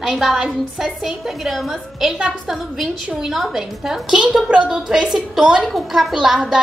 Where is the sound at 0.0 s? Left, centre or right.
Centre.